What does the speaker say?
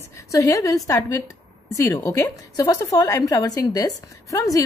So here we'll start with 0. Okay, so first of all, I'm traversing this from 0.